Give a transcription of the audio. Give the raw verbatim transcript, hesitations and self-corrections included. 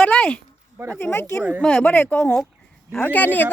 เลย มันสิไม่กินเมื่อบ่ได้โกหก เอาแค่นี้.